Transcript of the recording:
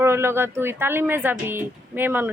হইল গা তুই তালিমে যাবি, মেয়ে মানুষ।